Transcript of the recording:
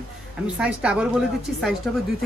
আমি সাইজটা আবার বলে দিচ্ছি, সাইজটা হবে 2 থেকে